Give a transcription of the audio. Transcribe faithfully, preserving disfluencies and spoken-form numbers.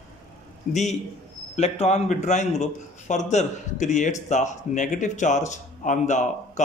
The electron withdrawing group further creates the negative charge on the